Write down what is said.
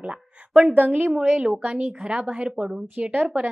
पण दंगलीमुळे लोकांनी घराबाहेर पडून थिएटरपर्यंत.